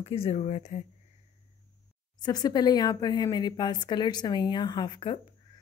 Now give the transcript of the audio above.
की ज़रूरत है। सबसे पहले यहाँ पर है मेरे पास कलर्ड सेवइयाँ हाफ कप।